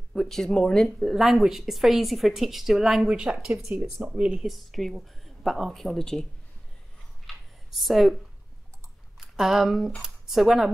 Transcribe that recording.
which is more an language. It's very easy for a teacher to do a language activity, but it's not really history or about archaeology. So when I'm